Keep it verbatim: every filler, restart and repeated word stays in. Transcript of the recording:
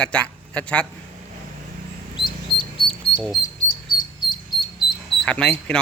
จะๆชัดๆ โอ้ ชัดไหมพี่น้อง